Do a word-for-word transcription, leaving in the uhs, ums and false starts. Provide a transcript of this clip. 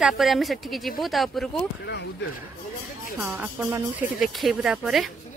ତାପରେ ଆମେ ସେଠିକି ଯିବୁ ତା ଉପରକୁ। ହଁ, ଆପଣମାନଙ୍କୁ ସେଠି ଦେଖେଇବୁ ତାପରେ।